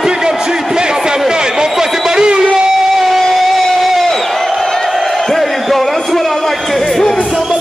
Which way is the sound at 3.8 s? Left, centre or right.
Centre.